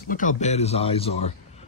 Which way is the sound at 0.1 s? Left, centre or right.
Left.